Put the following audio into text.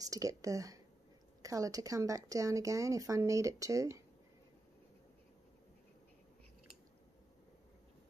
Just to get the colour to come back down again if I need it to.